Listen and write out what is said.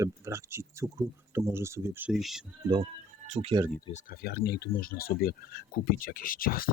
Brak ci cukru, to możesz sobie przyjść do cukierni. To jest kawiarnia i tu można sobie kupić jakieś ciasto.